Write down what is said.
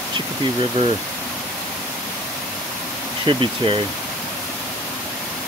Chicopee River tributary.